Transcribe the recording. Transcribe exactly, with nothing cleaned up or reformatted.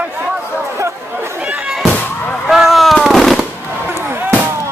Ah!